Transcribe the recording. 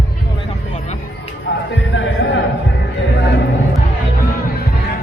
อะไรทำก่อนวะ เต้นได้นะ